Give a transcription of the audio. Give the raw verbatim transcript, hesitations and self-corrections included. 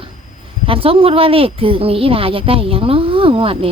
คันสมมุติว่าเลขถึกนี่อีหลาอยากได้หยังเนาะงวดนี้